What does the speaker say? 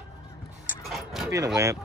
Being a wimp.